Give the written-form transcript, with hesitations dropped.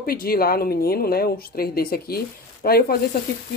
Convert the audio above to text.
Pedi lá no menino, né, uns três desse aqui, pra eu fazer isso aqui.